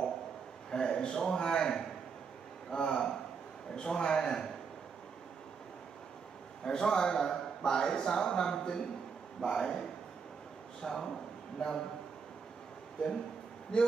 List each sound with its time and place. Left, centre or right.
0.7 s a man's voice: left
6.6 s a man's voice: left
13.7 s a man's voice: left